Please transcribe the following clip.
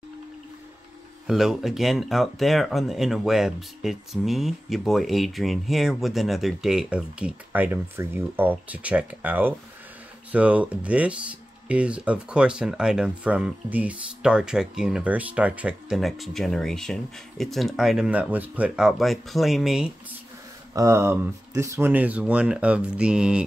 Hello again out there on the interwebs. It's me, your boy Adrian here with another Day of Geek item for you all to check out. So this is of course an item from the Star Trek universe, Star Trek The Next Generation. It's an item that was put out by Playmates. This one is one of the